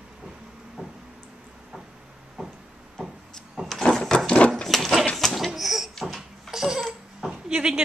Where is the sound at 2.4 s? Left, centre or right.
Centre.